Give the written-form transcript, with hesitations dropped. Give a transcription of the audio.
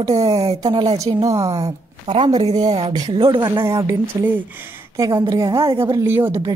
போட்டு இத்தனை நாள் ஆச்சு, இன்னும் வராமல் இருக்குதே, அப்படி லோடு வரல அப்படின்னு சொல்லி கேட்க வந்திருக்காங்க. அதுக்கப்புறம் லியோ த.